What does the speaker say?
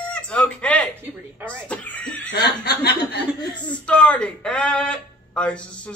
Okay. Puberty. All right. Starting at Isis's.